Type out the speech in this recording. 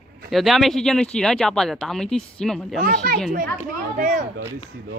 Eu dei uma mexidinha no tirante, rapaziada. Tava muito em cima, mano. Dei uma mexidinha ali. Descida, descida.